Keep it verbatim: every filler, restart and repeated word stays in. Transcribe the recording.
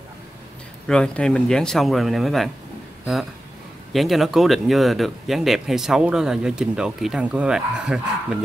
Rồi đây mình dán xong rồi nè mấy bạn. Đó. Dán cho nó cố định vô là được, dán đẹp hay xấu đó là do trình độ kỹ năng của mấy bạn. Mình.